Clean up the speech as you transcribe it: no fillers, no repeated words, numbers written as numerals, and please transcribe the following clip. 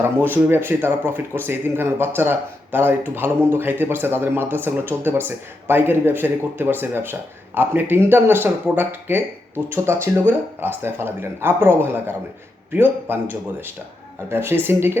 মৌসুমি ব্যবসায়ী তারা প্রফিট করছে, এতিমখানার বাচ্চারা তারা একটু ভালো মন্দ খাইতে পারছে, তাদের মাদ্রাসাগুলো চলতে পারছে, পাইকারি ব্যবসায়ী করতে পারছে ব্যবসা। আপনি একটা ইন্টারন্যাশনাল প্রোডাক্টকে তুচ্ছ তাচ্ছিল্য করে রাস্তায় ফেলা দিলেন আপনার অবহেলার কারণে। প্রিয় বাণিজ্য উপদেষ্টা আর ব্যবসায়ী সিন্ডিকেট।